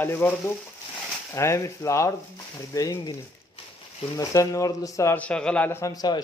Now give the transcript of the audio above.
عليه برضك عامل في العرض 40 جنيه. والمسن برضه لسه العرض شغال عليه 25.